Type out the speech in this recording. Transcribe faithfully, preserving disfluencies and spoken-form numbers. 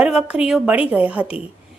ઘરવખરીઓ બળી ગઈ હતી.